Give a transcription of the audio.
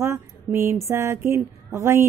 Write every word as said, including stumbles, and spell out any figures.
Meme साकिन। Gain.